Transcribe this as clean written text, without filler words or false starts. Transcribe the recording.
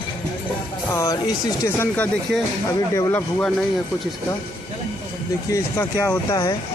और इस स्टेशन का देखिए अभी डेवलप हुआ नहीं है कुछ इसका। देखिए इसका क्या होता है।